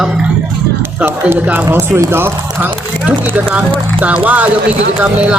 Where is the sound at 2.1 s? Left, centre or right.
Right.